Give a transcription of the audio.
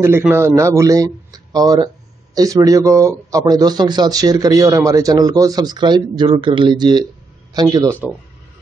लिखना ना भूलें और इस वीडियो को अपने दोस्तों के साथ शेयर करिए और हमारे चैनल को सब्सक्राइब जरूर कर लीजिए। Thank you दोस्तों।